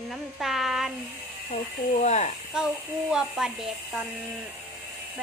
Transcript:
น้ำตาล ข้าวคั่ว ข้าวคั่ว ปลาแดกตอน